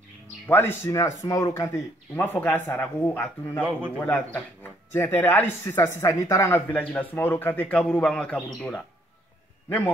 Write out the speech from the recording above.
Bon, hali sini Sumaworo Kante, u m'a fɔ k'a sara ko a tununna wala tiɲɛ tɛ dɛ. Hali sisan sisan, n'i taara an ka village la, Sumaworo Kante kaburu b'an ka kaburudo la. Ne mɔ.